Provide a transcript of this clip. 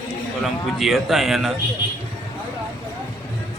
પરમ પૂજ્ય હતા અહીંયાના.